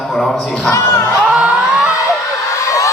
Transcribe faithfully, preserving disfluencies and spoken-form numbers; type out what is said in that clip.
ของเราเป็นสีขาว